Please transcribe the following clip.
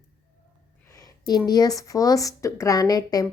India's first granite temple.